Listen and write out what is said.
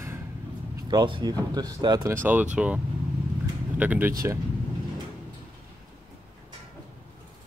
Vooral als hij hier zo tussen staat, dan is het altijd zo dat ik een dutje.